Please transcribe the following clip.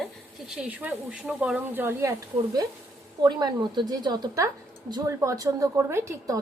ঠিক সেই সময় উষ্ণ গরম জলই অ্যাড করবে পরিমাণ মতো, যে যতটা ঝোল পছন্দ করবে ঠিক।